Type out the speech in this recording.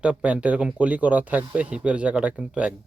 Pant এরকম কলি করা থাকবে, হিপের জায়গাটা কিন্তু।